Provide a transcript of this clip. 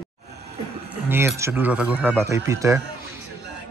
Nie jedzcie dużo tego chleba, tej pity.